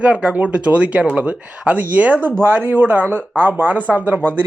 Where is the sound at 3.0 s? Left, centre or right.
Left.